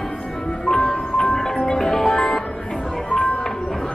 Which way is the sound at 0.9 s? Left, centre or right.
Centre.